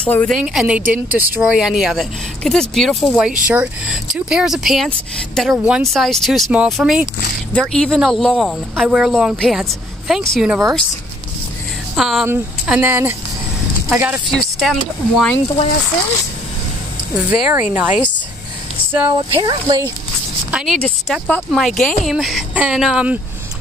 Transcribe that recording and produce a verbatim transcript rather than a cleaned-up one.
Clothing, and they didn't destroy any of it. Get this beautiful white shirt, two pairs of pants that are one size too small for me. They're even a long. I wear long pants. Thanks, universe. Um, and then I got a few stemmed wine glasses. Very nice. So apparently I need to step up my game and um,